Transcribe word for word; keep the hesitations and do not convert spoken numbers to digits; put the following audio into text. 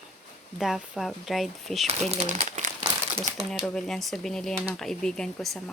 Dafa dried fish fillet. Gusto ni Ruel yan. So, binili yan ng kaibigan ko sa.